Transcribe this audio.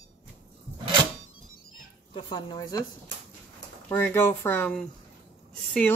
The fun noises. We're going to go from ceiling.